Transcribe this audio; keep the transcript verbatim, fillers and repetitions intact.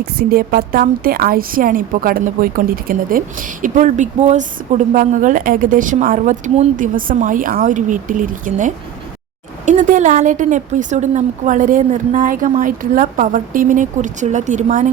സിക്സിന്റെ പത്താമത്തെ ആഴ്ചയാണ് ഇപ്പോൾ കടന്നു പോയിക്കൊണ്ടിരിക്കുന്നത്. ഇപ്പോൾ ബിഗ് ബോസ് കുടുംബാംഗങ്ങൾ ഏകദേശം അറുപത്തിമൂന്ന് ദിവസമായി ആ ഒരു വീട്ടിലിരിക്കുന്നത്. ഇന്നത്തെ ലാലേട്ടൻ എപ്പിസോഡിൽ നമുക്ക് വളരെ നിർണായകമായിട്ടുള്ള പവർ ടീമിനെ കുറിച്ചുള്ള തീരുമാനം.